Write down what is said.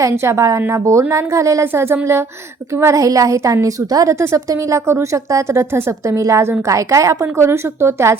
त्यांच्या बाळांना बोरनान घालायला जमलं किंवा राहिलं आहे त्यांनी सुद्धा रथसप्तमीला करू शकतात. रथसप्तमीला अजून काय काय आपण करू शकतो त्याच.